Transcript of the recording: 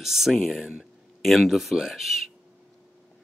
Sin in the flesh.